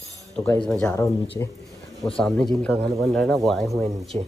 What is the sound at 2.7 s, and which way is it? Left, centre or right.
Speech, centre.